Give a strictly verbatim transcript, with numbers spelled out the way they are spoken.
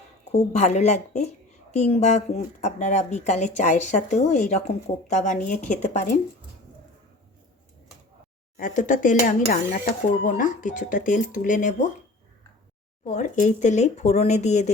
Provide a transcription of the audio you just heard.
খুব ভালো লাগবে। কিংবা আপনারা বিকালে চায়ের সাথেও এই রকম কোপ্তা বানিয়ে খেতে পারেন। এতটা তেলে আমি রান্নাটা করব না, কিছুটা তেল তুলে নেব। পর এই তেলেই ফোড়নে দিয়ে দেব।